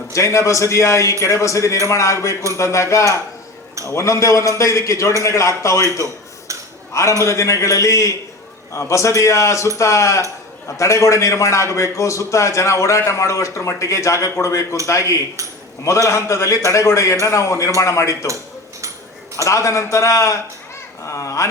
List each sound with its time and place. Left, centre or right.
0.1 s a man's voice: left
6.5 s dishes: right
7.2 s a man's voice: left
19.5 s a man's voice: left